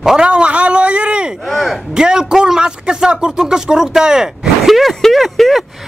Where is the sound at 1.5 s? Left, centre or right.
Centre.